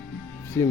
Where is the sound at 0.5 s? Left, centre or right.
Centre.